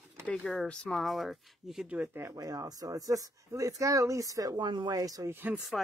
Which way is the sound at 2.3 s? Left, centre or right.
Right.